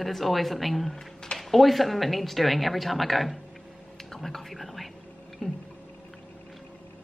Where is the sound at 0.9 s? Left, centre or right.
Centre.